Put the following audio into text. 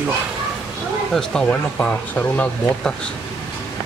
Está bueno para hacer unas botas.